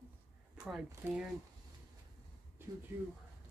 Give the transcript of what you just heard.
Pride fan. Tutu.